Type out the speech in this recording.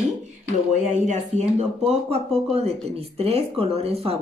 Lo voy a ir haciendo poco a poco de mis tres colores favoritos.